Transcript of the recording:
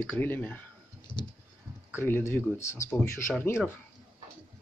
Крыльями. Крылья двигаются с помощью шарниров.